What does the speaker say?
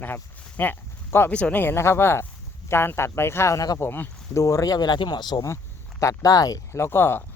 นะครับเนี่ยก็พิสูจน์ให้เห็นนะครับว่าการตัดใบข้าวนะครับผมดูระยะเวลาที่เหมาะสมตัดได้แล้วก็